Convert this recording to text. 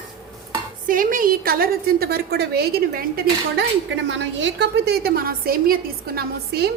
సేమియా ఈ కలర్ వచ్చేంత వరకు కూడా వేగిన వెంటనే కూడా ఇక్కడ మనం ఏ కప్పుతో అయితే మనం సేమియా తీసుకున్నామో సేమ్